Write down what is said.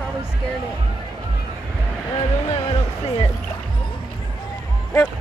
Probably scared it. I don't know. I don't see it. Nope.